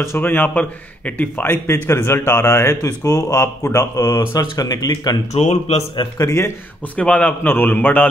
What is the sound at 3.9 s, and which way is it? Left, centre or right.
Speech, left.